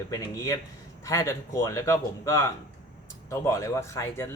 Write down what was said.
เป็นอย่างนี้กันแทบจะทุกคนแล้วก็ผมก็ ต้องบอกเลยว่าใครจะ